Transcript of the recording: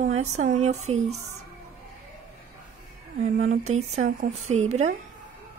Bom, essa unha eu fiz manutenção com fibra.